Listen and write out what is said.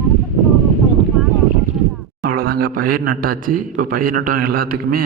அவ்வளோதாங்க, பயிர் நட்டாச்சு. இப்போ பயிர் நட்டவங்க எல்லாத்துக்குமே.